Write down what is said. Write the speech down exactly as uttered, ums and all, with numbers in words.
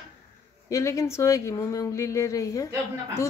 ये लेकिन सोएगी, मुंह में उंगली ले रही है। दूध।